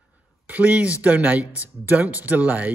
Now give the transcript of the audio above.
Please donate, don't delay.